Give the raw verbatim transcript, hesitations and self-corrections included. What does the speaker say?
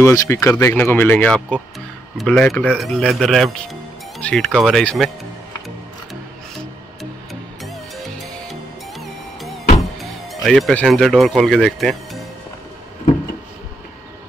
Dual speaker देखने को मिलेंगे आपको। Black leather wrapped seat cover है इसमें। आइए पैसेंजर डोर खोल के देखते हैं।